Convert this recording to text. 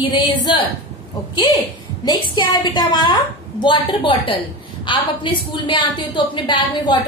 Eraser. Okay, next क्या है बेटा हमारा? Water bottle. आप अपने स्कूल में आते हो तो अपने बैग में वाटर